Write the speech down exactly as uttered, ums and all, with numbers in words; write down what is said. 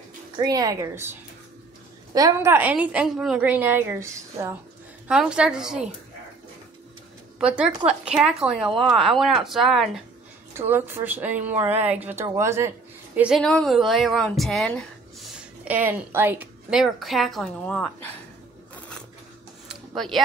Green eggers. We haven't got anything from the green eggers, so I'm excited to see. But they're cackling a lot. I went outside to look for any more eggs, but there wasn't. Because they normally lay around ten, and like they were cackling a lot. But yeah.